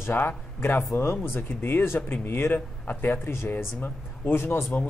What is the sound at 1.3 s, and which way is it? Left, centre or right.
Speech, left.